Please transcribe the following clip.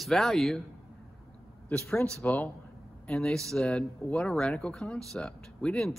Value, this principle, and they said, what a radical concept. We didn't